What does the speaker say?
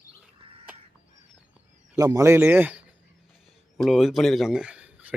எல்லாம் மலையிலேயே இவ்வளோ இது பண்ணியிருக்காங்க.